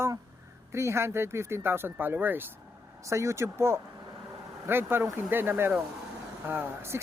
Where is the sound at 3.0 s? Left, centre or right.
Right.